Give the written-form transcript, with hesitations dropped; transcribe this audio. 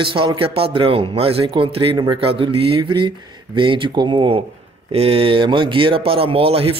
Eles falam que é padrão, mas eu encontrei no Mercado Livre, vende como mangueira para mola.